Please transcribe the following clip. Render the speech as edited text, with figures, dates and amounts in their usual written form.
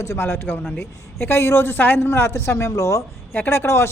కొంచెం అలర్ట్గా ఉండండి. ఇక ఈరోజు సాయంత్రం రాత్రి సమయంలో ఎక్కడెక్కడ.